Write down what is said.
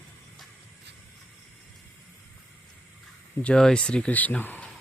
Joy Shrikrishna.